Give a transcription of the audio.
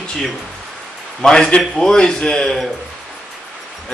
Mas depois,